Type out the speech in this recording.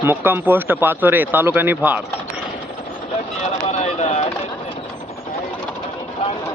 मुक्काम पोस्ट पाचोरे, तालुका निफाड.